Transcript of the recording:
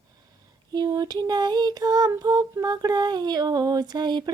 อยู่ที่ไหนข้ามภพมาไกลโอ้ใจ